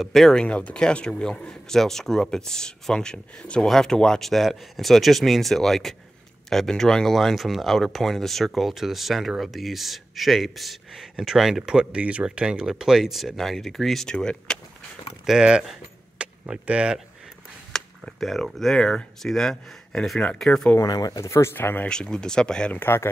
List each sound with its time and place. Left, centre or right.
0.0 s a man's voice: centre
15.2 s speech: centre
17.7 s a man's voice: centre
20.8 s speech: left
21.3 s speech: left
21.8 s a man's voice: centre
22.7 s speech: left